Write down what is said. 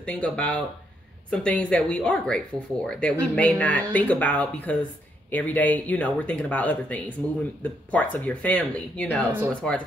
Think about some things that we are grateful for that we may not think about because every day, you know, we're thinking about other things, moving the parts of your family, you know, so it's hard to